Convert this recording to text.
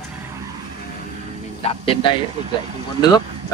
Mình đặt trên đây thì lại không có nước.